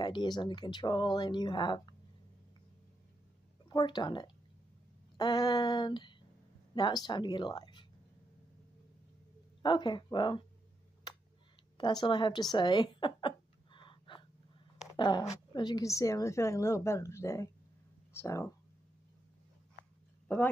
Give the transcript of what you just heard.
Ideas under control and you have worked on it. And now it's time to get a life. Okay, well, that's all I have to say. As you can see, I'm feeling a little better today. So, bye-bye.